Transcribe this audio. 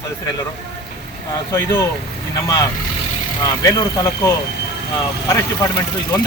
ಸದಸ್ಯರೆಲ್ಲರೂ. So ಇದು ಈ ನಮ್ಮ ಬೇಲೂರು ತಾಲೂಕು ಫಾರೆಸ್ಟ್ ಡಿಪಾರ್ಟ್ಮೆಂಟ್ ಇದೊಂದು.